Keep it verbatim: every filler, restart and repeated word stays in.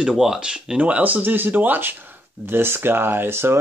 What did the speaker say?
To watch. You know what else is easy to watch? This guy. So.